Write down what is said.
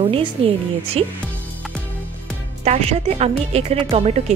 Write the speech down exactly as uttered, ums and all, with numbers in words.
Mayonnaise নিয়ে নিয়েছি। তার সাথে আমি এখানে টমেটো।